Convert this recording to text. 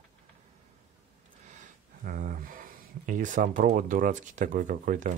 И сам провод дурацкий такой какой-то.